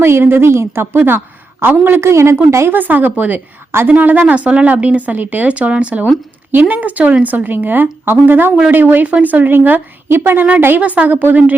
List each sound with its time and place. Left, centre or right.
0.0 s a woman's voice: right
2.0 s a woman's voice: right
2.6 s a woman's voice: right
10.8 s speech: right